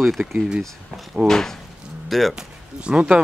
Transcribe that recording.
Такий весь. Ось. Де? Ну там.